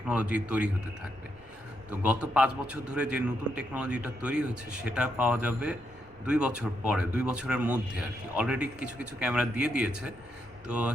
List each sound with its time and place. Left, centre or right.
0.1 s a man's voice: centre
1.9 s a man's voice: centre